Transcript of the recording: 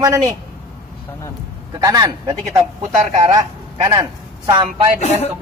Mana nih? Kanan. Ke kanan. Berarti kita putar ke arah kanan sampai dengan ke.